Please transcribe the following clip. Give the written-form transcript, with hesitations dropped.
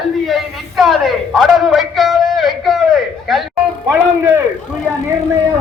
கல்வியை விற்காதே, அடகு வைக்காதே வைக்காதே, கல்வி வழங்கு. சுய நிர்ணய.